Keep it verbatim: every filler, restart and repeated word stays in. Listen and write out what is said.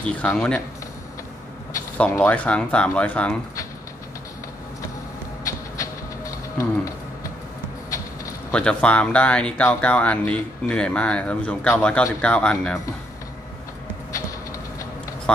กี่ครั้งวะเนี่ย สองร้อยครั้งสามร้อยครั้ง อืม กว่าจะฟาร์มได้นี่เก้าสิบเก้าอันนี้เหนื่อยมากนะท่านผู้ชมเก้าร้อยเก้าสิบเก้าอันนะครับ